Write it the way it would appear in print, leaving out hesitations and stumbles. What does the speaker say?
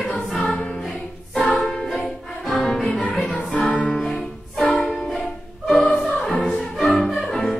On Sunday, Sunday, I must be married on Sunday, Sunday. Who's a